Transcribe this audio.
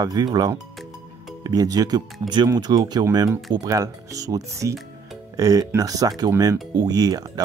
Viv lan, ebyen Dye moutre w ke ou menm ou pral soti nan sa ke ou menm ou ye a.